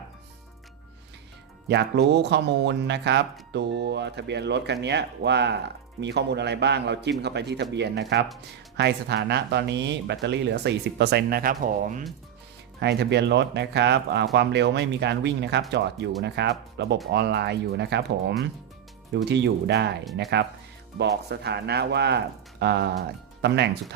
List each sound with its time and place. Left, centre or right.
1.6 s speech: right
12.8 s speech: right
21.0 s speech: right